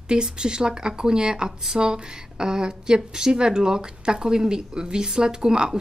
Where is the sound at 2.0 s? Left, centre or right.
Right.